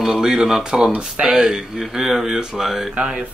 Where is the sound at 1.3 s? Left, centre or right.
Centre.